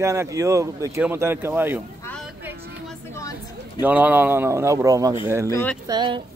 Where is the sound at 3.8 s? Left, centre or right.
Centre.